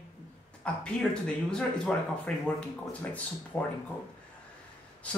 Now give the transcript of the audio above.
appear to the user is what I call frameworking code, it's like supporting code.